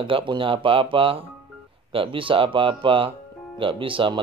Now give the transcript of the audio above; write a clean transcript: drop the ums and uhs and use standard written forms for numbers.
Gak punya apa-apa, gak bisa apa-apa, gak bisa.